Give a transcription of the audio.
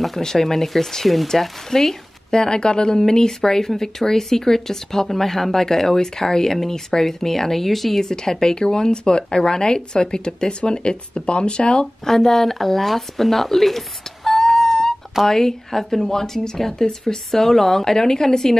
I'm not going to show you my knickers too in-depthly. Then I got a little mini spray from Victoria's Secret just to pop in my handbag. I always carry a mini spray with me, and I usually use the Ted Baker ones, but I ran out, so I picked up this one. It's the Bombshell. And then last but not least, I have been wanting to get this for so long. I'd only kind of seen